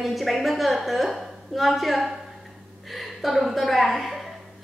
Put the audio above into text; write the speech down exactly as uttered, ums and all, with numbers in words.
Nhìn chiếc bánh burger tớ, ngon chưa? To đùng to đoàng.